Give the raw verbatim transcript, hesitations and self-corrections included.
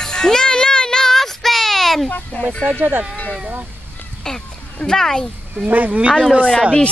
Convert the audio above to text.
No, no, no, aspetta. Un messaggio ad Alfredo, va. Eh, vai. Un video Allora, messaggio.